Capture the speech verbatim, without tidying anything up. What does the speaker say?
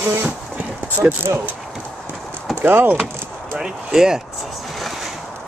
Get Go. Ready? Yeah.